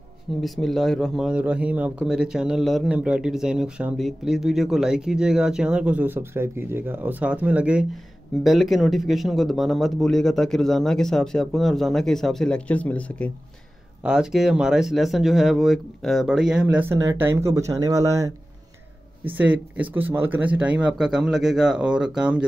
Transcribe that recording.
बिस्मिल्लाहिर्रहमानिर्रहीम। आपको मेरे channel learn embroidery design में खुशामदीद। प्लीज़ वीडियो को लाइक कीजिएगा, चैनल को ज़रूर सब्सक्राइब कीजिएगा और साथ में लगे बेल के नोटिफिकेशन को दबाना मत भूलिएगा ताकि रोज़ाना के हिसाब से आपको ना रोज़ाना के हिसाब से लेक्चर्स मिल सके। आज के हमारा इस लेसन जो है वो एक बड़ा ही अहम लेसन है, टाइम को बचाने वाला है। इसको इस्तेमाल करने से टाइम आपका कम लगेगा और काम।